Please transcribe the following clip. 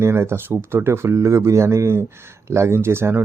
నేనైతే ఆ సూప్ తోటి ఫుల్గా బిర్యానీ లాగించేశాను.